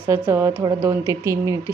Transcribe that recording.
असंच थोडं 2 ते 3 मिनिट.